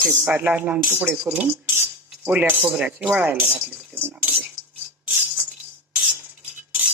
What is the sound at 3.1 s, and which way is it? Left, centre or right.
Speech, right.